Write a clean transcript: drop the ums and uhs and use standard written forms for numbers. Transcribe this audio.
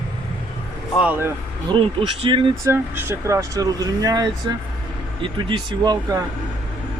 Але ґрунт ущільниться, ще краще розрівняється, і тоді сівалка.